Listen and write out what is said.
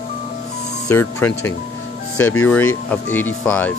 Third printing, February of 85.